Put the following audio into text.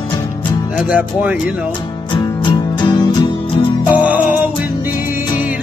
And at that point, you know, all we need.